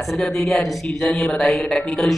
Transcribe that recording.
कर दिया गया, जिसकी रीजन ये बताई कि टेक्निकल।